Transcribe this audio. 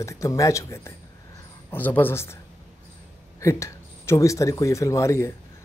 एकदम मैच हो गए थे और ज़बरदस्त हिट। 24 तारीख को ये फिल्म आ रही है।